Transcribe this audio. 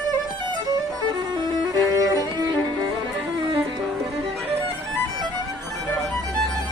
(no speech)